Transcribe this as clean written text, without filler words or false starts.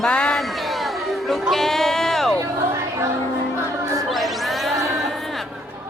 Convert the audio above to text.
บ้าน ลูกแก้ว สวยมาก